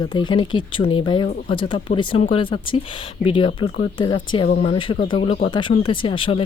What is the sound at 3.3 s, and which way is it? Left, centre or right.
Speech, left.